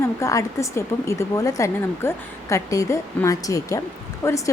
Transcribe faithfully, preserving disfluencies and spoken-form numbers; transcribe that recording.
നമുക്ക് അടുത്ത സ്റ്റെപ്പും ഇതുപോലെ തന്നെ നമുക്ക് കട്ട് ചെയ്ത് മാറ്റി വയ്ക്കാം. ഒരു സ്റ്റെപ്പ്.